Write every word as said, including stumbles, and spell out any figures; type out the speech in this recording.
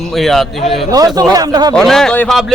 অনে- পাবলিক।